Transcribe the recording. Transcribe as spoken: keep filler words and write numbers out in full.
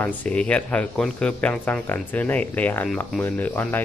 เสเฮ็ดให้ก้นคือแป้งจังกันเจอในเลหันหมักมือเหนือออนไลน์。